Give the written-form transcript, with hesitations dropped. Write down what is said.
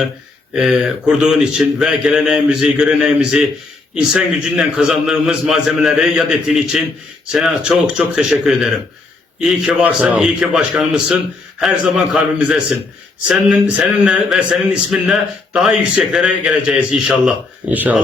Kurduğun için ve geleneğimizi, göreneğimizi, insan gücünden kazandığımız malzemeleri yad ettiğin için sana çok çok teşekkür ederim. İyi ki varsın, iyi ki başkanımızsın. Her zaman kalbimizdesin. Seninle ve senin isminle daha yükseklere geleceğiz inşallah. İnşallah.